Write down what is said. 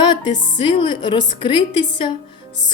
Дати сили розкритися.